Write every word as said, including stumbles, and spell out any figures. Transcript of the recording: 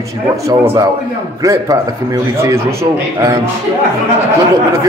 Which is what it's all about. Great part of the community is Russell. Um, good luck with the future.